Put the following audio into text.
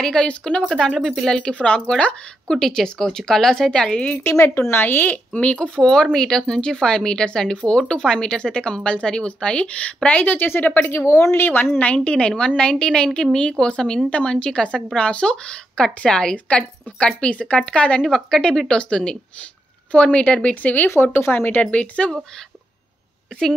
శారీగా చూసుకున్న ఒక దాంట్లో మీ పిల్లలకి ఫ్రాక్ కూడా కుట్టించేసుకోవచ్చు. కలర్స్ అయితే అల్టిమేట్ ఉన్నాయి. మీకు 4 మీటర్స్ నుంచి 5 మీటర్స్ అండి. 4 to 5 metres అయితే కంపల్సరీ వస్తాయి. ప్రైస్ వచ్చేసేటప్పటికి ఓన్లీ 199. 199కి మీకోసం ఇంత మంచి కసక్ brasso cut saris, cut piece, cut కాదండి, ఒక్కటే బిట్ వస్తుంది. 4 మీటర్ బిట్స్ ఇవి, 4 to 5 meter bits.